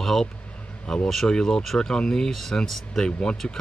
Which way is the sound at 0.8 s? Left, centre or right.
Left.